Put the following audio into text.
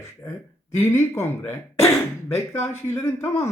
Dini Kongre, Bektaşilerin tam